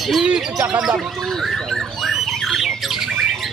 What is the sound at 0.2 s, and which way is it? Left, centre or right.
Speech, right.